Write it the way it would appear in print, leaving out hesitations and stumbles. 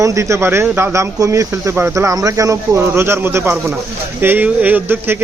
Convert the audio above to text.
দিতে পারে, দাম কমিয়ে ফেলতে পারে, তাহলে আমরা কেন রোজার মধ্যে পারবো না? এই উদ্যোগ থেকে।